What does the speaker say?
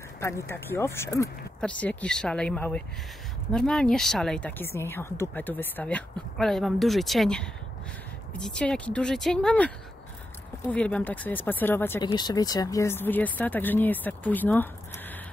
Pani taki owszem. Patrzcie, jaki szalej mały. Normalnie szalej taki z niej. O, dupę tu wystawia. Ale ja mam duży cień. Widzicie, jaki duży cień mam? Uwielbiam tak sobie spacerować, jak jeszcze wiecie, jest 20, także nie jest tak późno.